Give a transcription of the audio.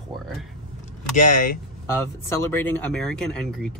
Gay. Of celebrating American and Greek.